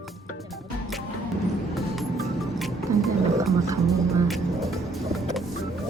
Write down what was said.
ตั้งใจแบบขมักเขม้นมาก